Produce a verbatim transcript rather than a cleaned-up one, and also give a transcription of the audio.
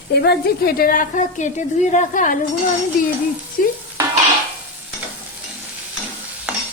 এবার যে কেটে রাখা কেটে ধুয়ে রাখা আলুগুলো আমি দিয়ে দিচ্ছি।